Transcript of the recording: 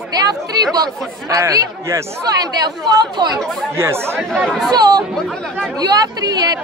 They have three boxes, abi? Yes. So and there are 4 points. Yes. So you have three here.